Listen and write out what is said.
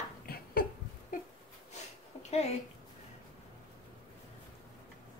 Okay.